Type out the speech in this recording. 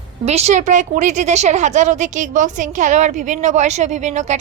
বিশ্বের প্রায় 20টি দেশের হাজারোধিক কিকবক্সিং খেলোয়াড় বিভিন্ন বয়সে বিভিন্ন।